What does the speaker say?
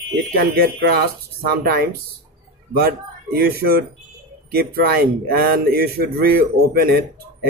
It can get crushed sometimes, but you should keep trying and you should reopen it.